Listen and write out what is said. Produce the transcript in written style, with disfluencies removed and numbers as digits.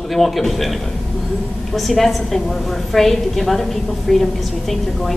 They won't give it to anybody. Well, see, that's the thing. We're afraid to give other people freedom because we think they're going